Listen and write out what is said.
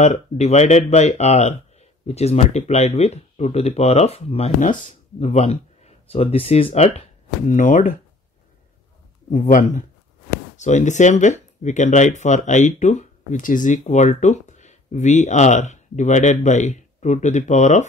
Divided by R, which is multiplied with 2 to the power of minus 1. So this is at node 1. So in the same way, we can write for I2, which is equal to VR divided by 2 to the power of